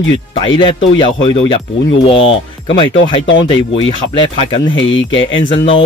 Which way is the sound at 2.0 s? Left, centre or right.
Left.